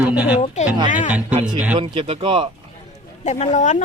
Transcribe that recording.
นะครับ โอ้โหเก่งมาก อาจารย์กุ้ง ฉีด นะครับ คนเก็บตะกร้อ แต่มันร้อน